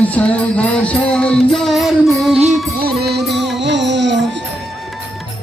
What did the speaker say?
গোসাই যার মুহি তারে দাস।